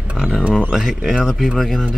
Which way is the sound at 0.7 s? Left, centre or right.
Centre.